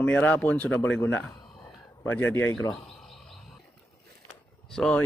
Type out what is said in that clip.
Merah pun sudah boleh guna baja Diagro. So